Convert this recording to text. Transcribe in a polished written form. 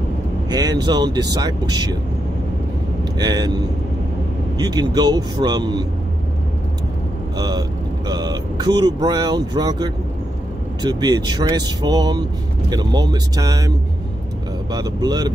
Hands-on discipleship. And you can go from Cooter Brown drunkard to being transformed in a moment's time by the blood of